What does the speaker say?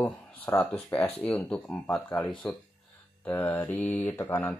100 PSI untuk 4 kali shoot dari tekanan.